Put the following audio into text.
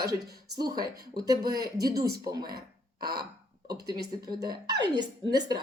Кажуть: "Слухай, у тебе дідусь помер". А оптиміст відповідає: "А ні, не страшно".